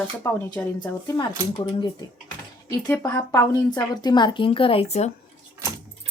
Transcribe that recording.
असं 3.75 इंचावरती मार्किंग करून घेते. इथे पहा, 0.75 इंचावरती मार्किंग करायचं.